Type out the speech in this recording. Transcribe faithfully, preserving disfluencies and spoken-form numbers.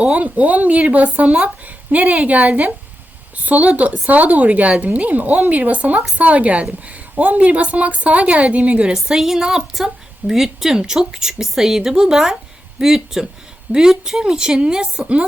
on, on bir basamak nereye geldim? Sola do-, sağa doğru geldim değil mi? on bir basamak sağa geldim. on bir basamak sağa geldiğime göre sayıyı ne yaptım? Büyüttüm. Çok küçük bir sayıydı bu. Ben büyüttüm. Büyüttüğüm için ne,